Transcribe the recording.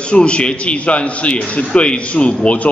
数学计算式也是对数国中。